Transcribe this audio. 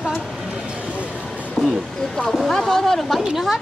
Thôi thôi thôi, đừng bỏ gì nữa hết.